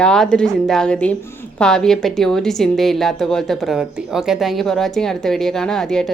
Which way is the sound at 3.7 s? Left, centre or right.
Centre.